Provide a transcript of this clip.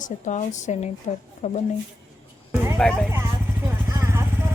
તો આવશે, નહીં તો ખબર નહીં. Bye bye.